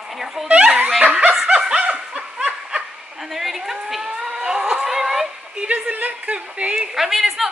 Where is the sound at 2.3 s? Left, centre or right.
Right.